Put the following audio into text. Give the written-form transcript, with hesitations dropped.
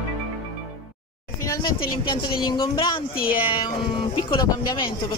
Finalmente l'impianto degli ingombranti è un piccolo cambiamento per